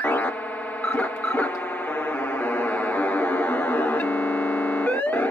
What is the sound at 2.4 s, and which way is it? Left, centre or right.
Music, left.